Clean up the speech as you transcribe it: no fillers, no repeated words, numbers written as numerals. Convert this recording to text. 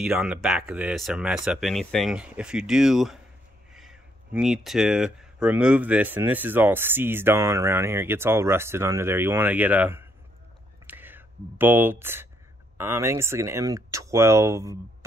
On the back of this or mess up anything. If you do need to remove this, and this is all seized on around here, it gets all rusted under there. You want to get a bolt. I think it's like an M12.